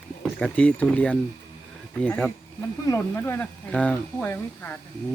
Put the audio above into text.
กะทิทุเรียน นี่ครับ มันเพิ่งหล่นมาด้วยนะครับ ขั้วยังไม่ขาด